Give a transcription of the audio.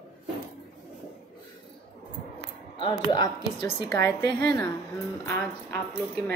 और जो आपकी जो शिकायतें हैं ना, हम आज आप लोग के।